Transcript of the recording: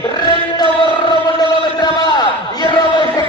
రెండవ రౌండ్లో మిత్రమా 20.